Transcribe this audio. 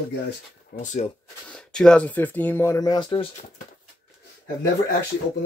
Guys, all sealed. 2015 Modern Masters. Have never actually opened.